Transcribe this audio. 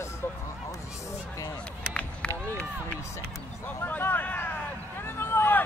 I was scared. 3 seconds. Get in the line!